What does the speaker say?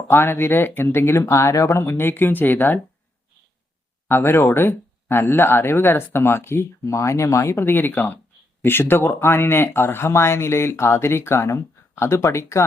ഖുർആനെതിരെ എന്തെങ്കിലും ആരോപണം ഉന്നയിക്കുകയും ചെയ്താൽ അവരോട് നല്ല അറിവ് കരസ്ഥമാക്കി മാന്യമായി പ്രതികരിക്കണം. വിശുദ്ധ ഖുർആനിനെ അർഹമായ നിലയിൽ ആദരിക്കാനും അത് പഠിക്കാനും.